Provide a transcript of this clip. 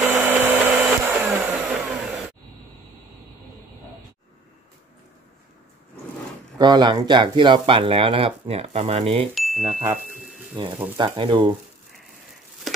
ก็หลังจากที่เราปั่นแล้วนะครับเนี่ยประมาณนี้นะครับเนี่ยผมตักให้ดู